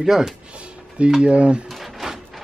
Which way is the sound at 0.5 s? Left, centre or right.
Right.